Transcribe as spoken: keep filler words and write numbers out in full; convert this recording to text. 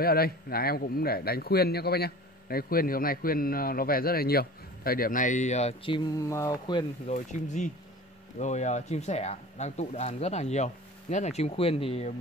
Ở đây là em cũng để đánh khuyên nhé các bác nhé. Đánh khuyên thì hôm nay khuyên nó về rất là nhiều. Thời điểm này chim khuyên rồi chim di rồi chim sẻ đang tụ đàn rất là nhiều. Nhất là chim khuyên thì.